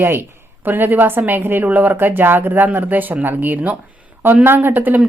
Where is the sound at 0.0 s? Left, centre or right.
Right.